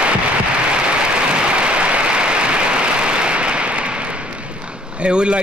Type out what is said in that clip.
Hey, we'd like